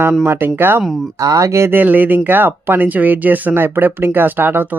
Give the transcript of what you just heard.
అనమాట. ఇంకా ఆగేదే లేదు, ఇంకా అప్పటి నుంచి వెయిట్ చేస్తున్నా ఎప్పుడెప్పుడు ఇంకా స్టార్ట్ అవుతుంది.